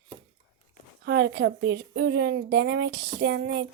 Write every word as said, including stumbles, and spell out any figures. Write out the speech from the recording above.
Harika bir ürün. Denemek isteyenler.